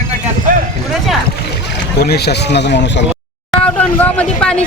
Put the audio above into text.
कोणी शासनाचा माणूस आला? डोणगावमध्ये पाणी.